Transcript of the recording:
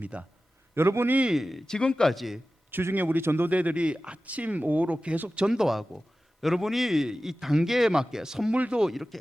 여러분이 지금까지 주중에 우리 전도대들이 아침 오후로 계속 전도하고 여러분이 이 단계에 맞게 선물도 이렇게.